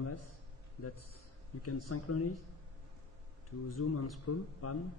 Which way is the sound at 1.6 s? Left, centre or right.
Left.